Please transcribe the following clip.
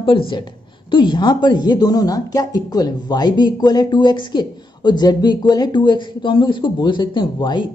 पर z। तो यहाँ पर ये दोनों ना क्या इक्वल है, y भी इक्वल है 2x के और z भी इक्वल है 2x के। तो हम लोग इसको बोल सकते हैं y।